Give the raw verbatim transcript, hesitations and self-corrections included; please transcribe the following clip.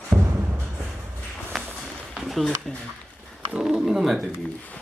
Що за херня? То міномети б'ють.